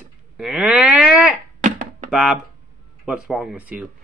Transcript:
Bob, what's wrong with you?